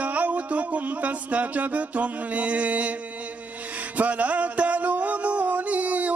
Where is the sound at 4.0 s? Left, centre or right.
Right.